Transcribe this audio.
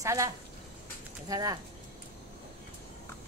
Sát ra. Sát ra.